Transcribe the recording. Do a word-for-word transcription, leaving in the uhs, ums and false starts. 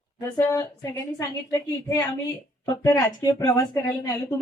जसं सगळ्यांनी सांगितलं की इथे आम्ही फक्त राजकीय प्रवास करायला नाही आलो. तुम्ही.